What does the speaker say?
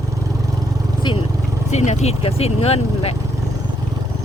สิ้นอาทิตย์ก็สิ้นเงินแหละ